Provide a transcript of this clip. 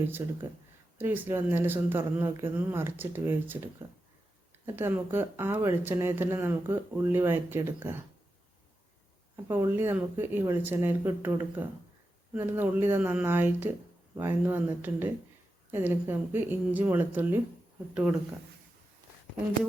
വേവിച്ചെടുക്കുക. ഒരു വിസിൽ വന്നതിന് ശേഷം തുറന്ന് നോക്കി ഒന്ന് മറിച്ചിട്ട് വേവിച്ചെടുക്കുക. എന്നിട്ട് നമുക്ക് ആ വെളിച്ചെണ്ണയിൽ തന്നെ നമുക്ക് ഉള്ളി വഴറ്റിയെടുക്കുക. അപ്പോൾ ഉള്ളി നമുക്ക് ഈ വെളിച്ചെണ്ണയിലേക്ക് ഇട്ട് കൊടുക്കുക. എന്നിട്ട് ഉള്ളി നന്നായിട്ട് വഴന്ന് വന്നിട്ടുണ്ട്. അതിലേക്ക് നമുക്ക് ഇഞ്ചി വെളുത്തുള്ളിയും ഇട്ട് കൊടുക്കുക. ഇഞ്ചി.